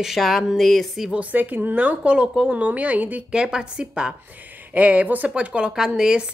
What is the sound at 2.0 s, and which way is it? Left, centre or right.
A woman's voice, right.